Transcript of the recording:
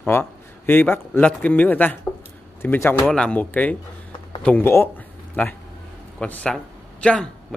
Đó, khi bác lật cái miếng này ra thì bên trong nó là một cái thùng gỗ. Đây, còn sáng trăng.